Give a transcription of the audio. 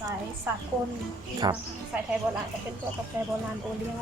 สายสากล ครับ นะคะสายไทยโบราณจะเป็นพวกกาแฟโบราณโอเลี้ยง